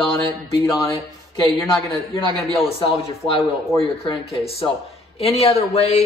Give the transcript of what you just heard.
On it, beat on it. Okay, you're not gonna be able to salvage your flywheel or your crankcase. So any other way